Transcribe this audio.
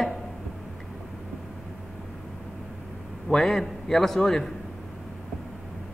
وين؟ يلا سولف.